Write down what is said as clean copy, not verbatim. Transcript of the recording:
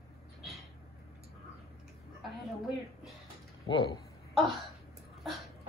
I had a weird. Whoa. Oh.